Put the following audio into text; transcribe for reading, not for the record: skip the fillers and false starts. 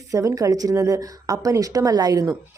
7 കളിച്ചിരുന്നത് അപ്പന് ഇഷ്ടമല്ലായിരുന്നു.